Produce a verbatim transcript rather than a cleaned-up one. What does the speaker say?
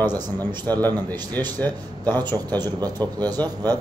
Bazasında müştərilərlə də işləyə-işləyə daha çox təcrübə toplayacaq və.